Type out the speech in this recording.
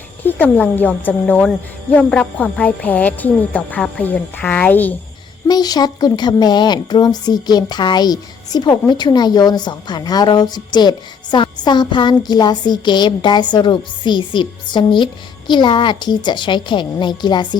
ที่กำลังยอมจำนน ยอมรับความพ่ายแพ้ที่มีต่อภาพยนตร์ไทย ไม่ชัดกุนขแมร์ร่วมซีเกมไทย 16 มิถุนายน 2567 สหพันธ์กีฬาซีเกมได้สรุป 40 ชนิด กีฬาที่จะใช้แข่งในกีฬาซี